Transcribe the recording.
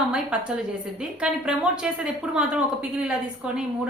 అమ్మాయి పచ్చళ్ళు చేసిద్ది. కానీ ప్రమోట్ చేసేది ఎప్పుడు మాత్రం ఒక పికిల్ ఇలా తీసుకొని మూడో.